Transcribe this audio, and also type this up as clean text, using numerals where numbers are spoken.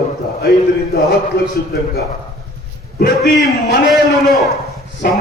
ಅಂತ 5ರಿಂದ 10 ಲಕ್ಷದ ತನಕ ಪ್ರತಿ ಮನೆಯಲ್ಲೂ.